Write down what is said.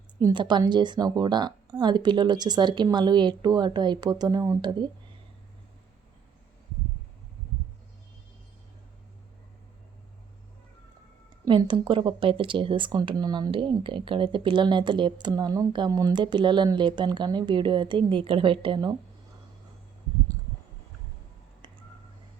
ఇంత పని చేసినా కూడా అది పిల్లలు వచ్చేసరికి మళ్ళీ ఎటు అటు అయిపోతూనే ఉంటుంది. మెంతం కూర పప్పు అయితే చేసేసుకుంటున్నానండి. ఇంకా ఇక్కడైతే పిల్లల్ని అయితే లేపుతున్నాను. ఇంకా ముందే పిల్లలను లేపాను కానీ వీడియో అయితే ఇంక ఇక్కడ పెట్టాను.